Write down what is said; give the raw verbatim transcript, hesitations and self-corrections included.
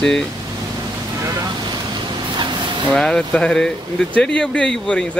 வாழைத்தாறு. இந்த செடி எப்படி வைக்க போறீங்க சார்?